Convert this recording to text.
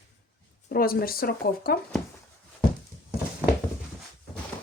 Розмір 40.